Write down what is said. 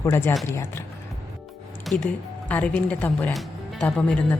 കുടജാദ്രി യാത്ര. ഇത് അറിവിന്റെ തമ്പുരാൻ തപമിരുന്ന